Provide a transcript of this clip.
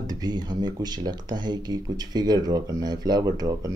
भी हमें कुछ लगता है कि कुछ फिगर ड्रॉ करना है, फ्लावर ड्रॉ करना।